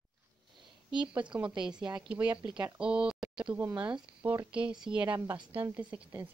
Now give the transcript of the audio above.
Y pues como te decía, aquí voy a aplicar otro tubo más porque si eran bastantes extensiones.